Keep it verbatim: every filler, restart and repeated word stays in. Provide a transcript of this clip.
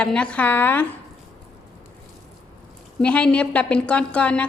นะคะ ไม่ให้เนื้อปลาเป็นก้อนๆนะ